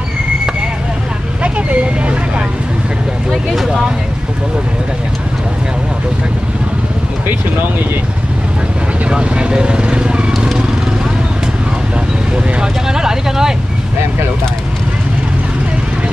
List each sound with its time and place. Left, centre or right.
1.4 s vehicle: right
3.6 s speech: centre
9.1 s speech: right
12.8 s speech: centre